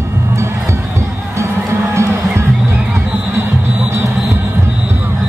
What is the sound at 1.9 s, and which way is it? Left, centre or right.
Music, right.